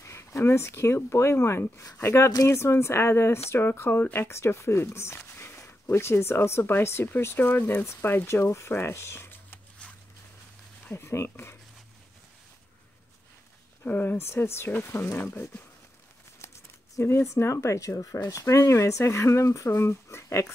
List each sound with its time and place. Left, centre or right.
0.0 s speech: left
8.3 s speech: left
10.9 s speech: left
13.8 s speech: left
14.1 s speech: left
15.2 s speech: left
19.7 s speech: left